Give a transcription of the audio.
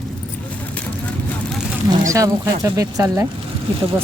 आणि शाबू खायचा बेत चाललाय इथं बस.